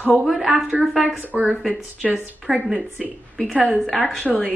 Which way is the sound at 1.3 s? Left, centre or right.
Right.